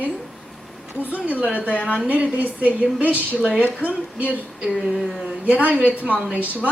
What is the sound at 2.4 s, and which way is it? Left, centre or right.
A woman's voice, right.